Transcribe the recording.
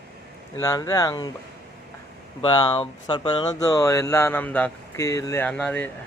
ಇಲ್ಲಾಂದರೆ ಹಂಗೆ ಸ್ವಲ್ಪ ಜನದ್ದು ಎಲ್ಲ ನಮ್ದು ಅಕ್ಕಿ ಇಲ್ಲಿ ಅನ್ನ.